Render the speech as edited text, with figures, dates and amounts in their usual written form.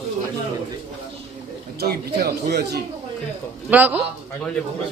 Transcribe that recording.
저기 밑에다 둬야지. 뭐라고?